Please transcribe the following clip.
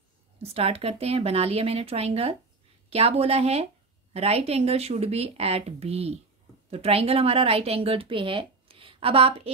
Start करते हैं। बना लिया मैंने ट्राइंगल। क्या बोला है? Right angle should be at B। तो ट्राइंगल हमारा राइट एंगल पे है। अब आप